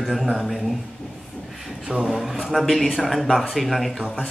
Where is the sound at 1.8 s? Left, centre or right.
Right.